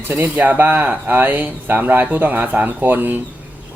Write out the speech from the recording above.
ชนิดยาบ้าไอซ์3รายผู้ต้องหา 3 คน